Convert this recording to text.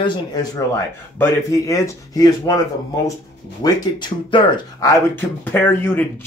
Is an Israelite, but if he is, he is one of the most wicked two-thirds. I would compare you to